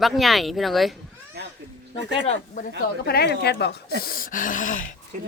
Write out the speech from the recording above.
บักใหญ่พี่น้องเอ้ย น้องแคทบอกบ่ได้สอนก็พอได้น้องแคทบอก